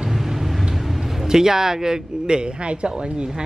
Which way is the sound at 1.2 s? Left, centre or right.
Centre.